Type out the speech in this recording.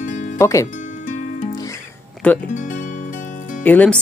ওকে, তো এলএম।